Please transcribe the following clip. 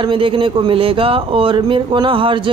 में देखने को मिलेगा। और मेरे को ना हर जगह।